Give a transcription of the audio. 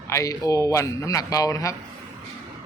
IO1 น้ำหนักเบานะครับ